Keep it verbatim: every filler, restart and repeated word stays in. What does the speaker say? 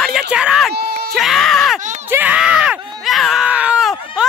और ये छह रन, छह छह।